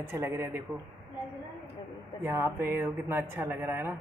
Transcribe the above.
अच्छे लग रहे हैं देखो यहाँ पे कितना अच्छा लग रहा है ना।